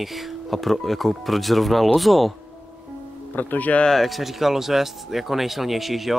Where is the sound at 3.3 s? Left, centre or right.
Left.